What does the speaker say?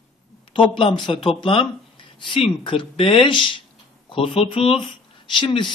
Toplamsa toplam sin 45 cos 30. Şimdi